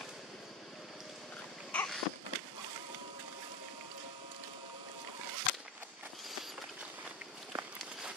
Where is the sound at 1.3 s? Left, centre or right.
Left.